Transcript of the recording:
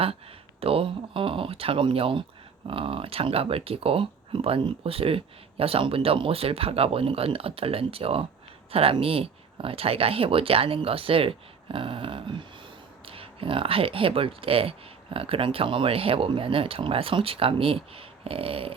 또 작업용 장갑을 끼고 한번 못을, 여성분도 못을 박아보는 건 어떨런지요. 사람이 자기가 해보지 않은 것을 해볼 때 그런 경험을 해보면은 정말 성취감이.